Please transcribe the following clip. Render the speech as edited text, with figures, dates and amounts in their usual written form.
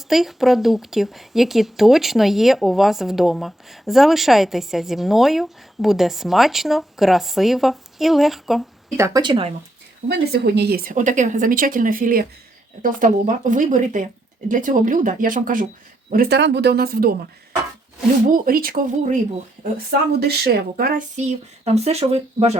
Тих продуктів, які точно є у вас вдома. Залишайтеся зі мною, буде смачно, красиво і легко. І так, починаємо. У мене сьогодні є отаке замечательне філе толстолоба. Ви берете для цього блюда, я ж вам кажу, ресторан буде у нас вдома. Любу річкову рибу, саму дешеву, карасів, там все, що ви бажаєте.